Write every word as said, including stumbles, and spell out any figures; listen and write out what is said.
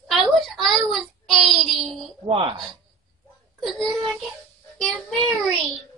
I wish I was eighty. Why? Because then I can get married.